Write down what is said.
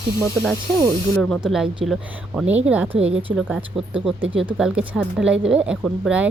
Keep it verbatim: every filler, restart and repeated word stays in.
মতন আছে, ওইগুলোর মতো লাগছিল। অনেক রাত হয়ে গেছিলো কাজ করতে করতে, যেহেতু কালকে ছাদ ঢালাই দেবে। এখন প্রায়।